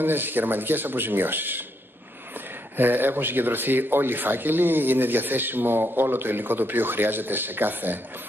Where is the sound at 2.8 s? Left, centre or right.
Right.